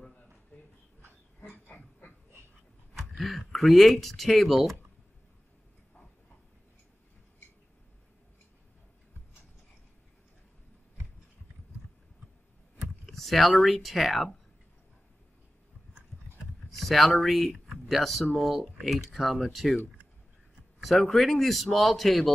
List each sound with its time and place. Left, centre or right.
1.5 s a sound: left
3.2 s speech: centre
13.0 s speech: centre
16.7 s speech: centre
20.8 s speech: centre